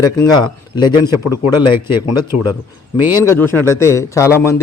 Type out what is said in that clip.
రకంగా లెజెండ్స్ ఎప్పుడు కూడా లైక్ చేయకుండా చూడరు. మెయిన్గా చూసినట్లయితే చాలామంది.